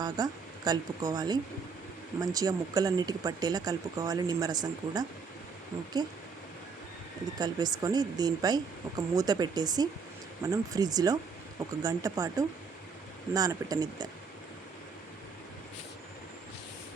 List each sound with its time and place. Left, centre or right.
0.0 s speech: centre
7.3 s speech: centre